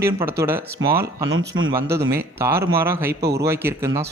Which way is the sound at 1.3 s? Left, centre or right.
Right.